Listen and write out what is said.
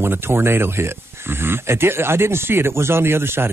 When a tornado hit. Mm-hmm. I didn't see it. It was on the other side of